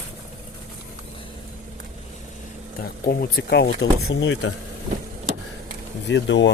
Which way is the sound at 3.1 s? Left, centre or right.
Left.